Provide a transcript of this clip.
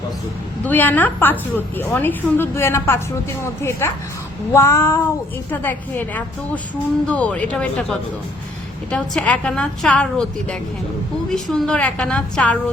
2 আনা 5 রতি, অনেক সুন্দর 2 আনা 5 রতির মধ্যে এটা। ওয়াও, এটা দেখেন এত সুন্দর। এটা কত? এটা হচ্ছে 1 আনা 4 রতি, দেখেন খুবই সুন্দর 1 আনা 4 রতি।